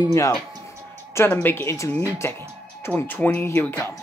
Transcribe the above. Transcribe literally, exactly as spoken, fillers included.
You know, trying to make it into a new decade. twenty twenty, here we come.